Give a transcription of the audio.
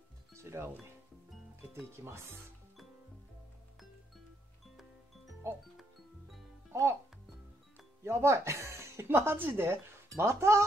こちらをね、開けていきます。あ、やばい。マジでまた。